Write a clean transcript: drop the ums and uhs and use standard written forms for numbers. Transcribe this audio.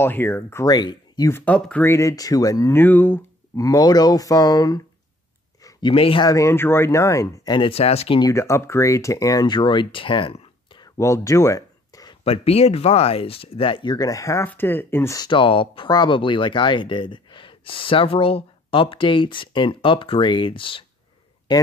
Here, great. You've upgraded to a new Motofone. You may have Android 9 and it's asking you to upgrade to Android 10. Well, do it. But be advised that you're going to have to install, probably like I did, several updates and upgrades.